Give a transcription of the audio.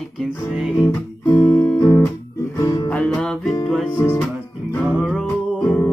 Can say I love you twice as much tomorrow.